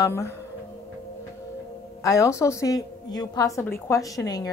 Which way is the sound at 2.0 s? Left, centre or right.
Centre.